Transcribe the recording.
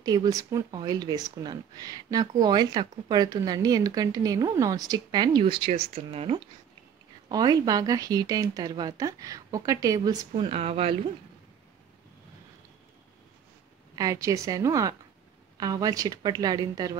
Table spoon oil వేసుకున్నాను. నాకు oil తక్కువ పడుతుందండి, ఎందుకంటే నేను non stick pan use చేస్తున్నాను. ఆయిల్ బాగా హీట్ అయిన తర్వాత 1 టేబుల్ స్పూన్ ఆవాలు యాడ్ చేశాను. ఆవాలు చిటపట్లాడిన తర్వాత.